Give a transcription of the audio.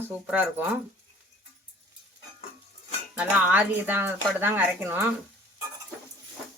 சூப்பராக இருக்கும். நல்லா ஆறி தான் தாங்க அரைக்கணும்.